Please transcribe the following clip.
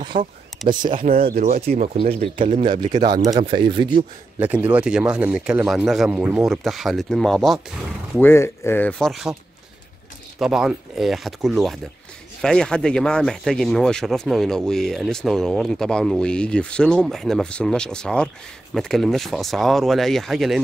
بس إحنا دلوقتي ما كناش بنتكلمنا قبل كده عن نغم في اي فيديو، لكن دلوقتي يا جماعة إحنا بنتكلم عن نغم والمهر بتاعها الاتنين مع بعض، وفرحه طبعا هتكون لوحدها. فاي حد يا جماعة محتاج ان هو يشرفنا ويأنسنا وينورنا طبعا ويجي يفصلهم، إحنا ما فصلناش أسعار، ما اتكلمناش في أسعار ولا اي حاجة، لأن.